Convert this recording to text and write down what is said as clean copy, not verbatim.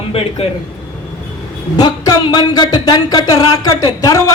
आंबेडकर. भक्कम मनगट दणकट राकट दरवा.